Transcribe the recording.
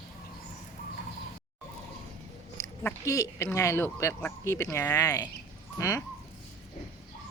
ลักกี้เป็นไงลูกลักกี้เป็นไง หืม?